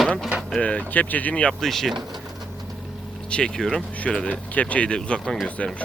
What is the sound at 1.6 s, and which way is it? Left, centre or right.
Speech, centre.